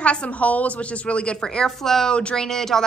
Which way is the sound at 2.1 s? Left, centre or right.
Centre.